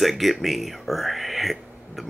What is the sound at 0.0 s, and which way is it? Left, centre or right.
Speech, centre.